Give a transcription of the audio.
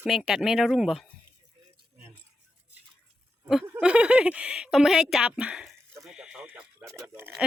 แมงกัดแม่เรารุ่งบ่ ก็ไม่ให้จับ ก็ไม่จับเขาจับแบบ